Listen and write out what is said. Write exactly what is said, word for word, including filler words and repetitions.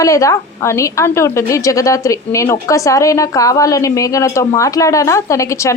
లేదా అని అంటూ ఉంటుంది జగదాత్రి. నేను ఒక్కసారైనా కావాలని మేఘనతో మాట్లాడానా? తనకి.